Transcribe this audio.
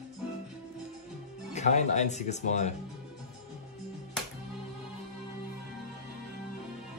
Kein einziges Mal.